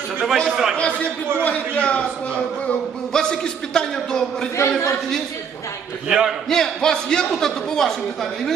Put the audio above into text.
Задавай питання. У вас є підлоги для... У вас якісь питання до радикальної партії є? Я Ні, у вас є тут по вашим питанням. І ви